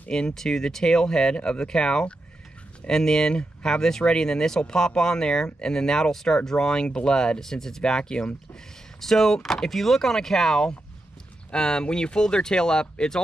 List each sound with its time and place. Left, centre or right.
0.1 s speech: centre
9.0 s speech: centre